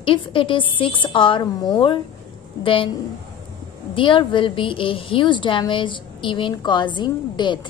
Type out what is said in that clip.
If it is 6 or more, then there will be a huge damage, even causing death.